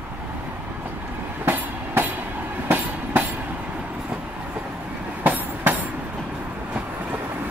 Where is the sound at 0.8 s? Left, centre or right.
Right.